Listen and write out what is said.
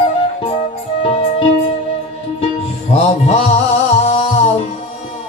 স্বভাব।